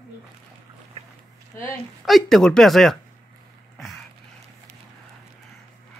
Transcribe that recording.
Ay, te golpeas allá.